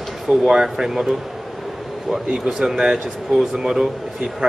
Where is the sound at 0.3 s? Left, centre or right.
Centre.